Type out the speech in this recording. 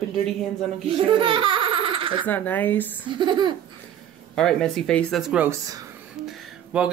Dirty hands on Unkie's shirt. That's not nice. All right, messy face, that's gross. Well,